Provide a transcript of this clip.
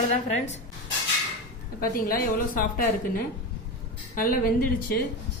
அவ்வளோதான் ஃப்ரெண்ட்ஸ். பார்த்தீங்களா எவ்வளோ சாஃப்டாக இருக்குன்னு, நல்லா வெந்துடுச்சு.